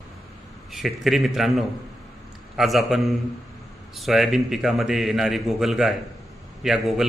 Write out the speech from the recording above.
शेतकरी मित्रांनो, आज आपण सोयाबीन पिकामध्ये येणारी गोगलगाय या गोगल.